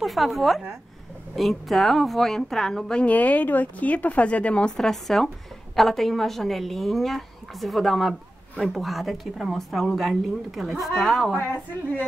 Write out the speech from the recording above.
Por favor. Então, eu vou entrar no banheiro aqui para fazer a demonstração. Ela tem uma janelinha, inclusive vou dar uma empurrada aqui para mostrar o lugar lindo que ela está, ó. Parece.